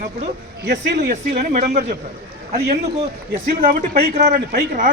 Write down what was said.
అప్పుడు ఎస్సీలు ఎస్సీలు అని మేడం గారు చెప్పారు. అది ఎందుకు? ఎస్సీలు కాబట్టి పైకి రారండి, పైకి.